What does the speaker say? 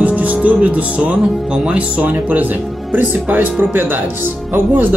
Os distúrbios do sono, como a insônia, por exemplo. Principais propriedades. Algumas